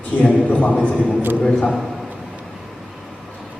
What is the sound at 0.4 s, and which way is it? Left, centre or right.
Speech, left.